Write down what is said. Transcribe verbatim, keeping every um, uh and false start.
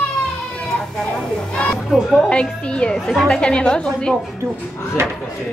Alexis euh, s'occupe de la caméra aujourd'hui.